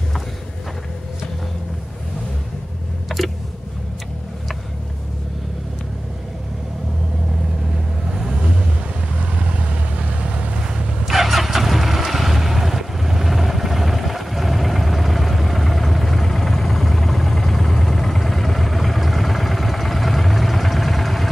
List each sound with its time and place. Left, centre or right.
3.1 s a sound: centre
8.1 s vehicle: centre
9.2 s vehicle: right
10.2 s boat: right
11.1 s vehicle: centre